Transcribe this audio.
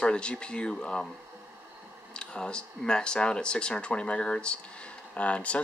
The GPU maxed out at 620 megahertz, and since